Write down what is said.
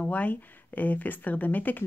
في استخداماتك.